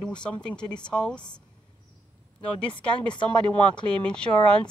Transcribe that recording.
Do something to this house. Now, this can be somebody want claim insurance.